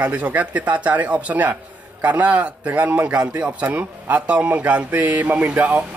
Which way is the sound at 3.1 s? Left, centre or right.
Centre.